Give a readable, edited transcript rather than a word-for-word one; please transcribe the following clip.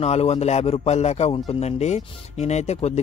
450 రూపాయల దాకా ఉంటుందండి. నేనైతే కొద్దిగా.